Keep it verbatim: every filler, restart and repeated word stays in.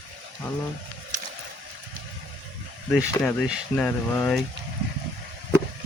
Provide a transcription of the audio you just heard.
ভালো। দিস না, দিস না রে ভাই।